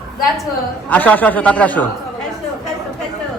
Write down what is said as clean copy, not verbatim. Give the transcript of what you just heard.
আসো আসো আসো, তাড়াতাড়ি আসো। খাইছো খাইছো খাইছো।